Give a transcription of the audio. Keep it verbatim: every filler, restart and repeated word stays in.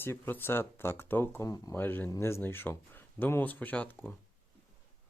Про це так толком майже не знайшов. Думав спочатку.